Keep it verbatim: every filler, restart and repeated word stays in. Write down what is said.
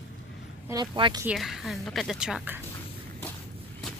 And I park here and look at the truck.